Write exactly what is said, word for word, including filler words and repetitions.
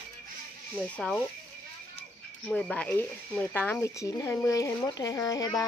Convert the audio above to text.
mười sáu, mười bảy, mười tám, mười chín, hai mươi, hai mươi mốt, hai mươi hai, hai mươi ba.